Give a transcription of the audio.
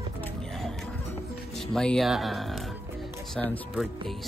Yan. It's my son's birthday.